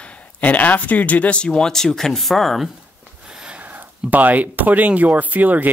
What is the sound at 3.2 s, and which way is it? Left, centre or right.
Speech, centre.